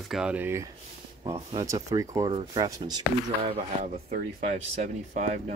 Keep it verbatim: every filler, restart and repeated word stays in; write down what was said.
I've got a, well, that's a three quarter Craftsman screwdriver. I have a thirty-five seventy-five down.